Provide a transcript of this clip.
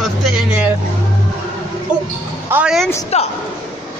Sitting there. Oh, I didn't stop.